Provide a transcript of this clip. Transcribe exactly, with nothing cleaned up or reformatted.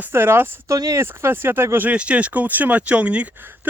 Teraz to nie jest kwestia tego, że jest ciężko utrzymać ciągnik,